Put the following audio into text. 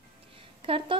Karto.